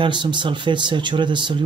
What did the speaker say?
Calcium sulfate saturated solution.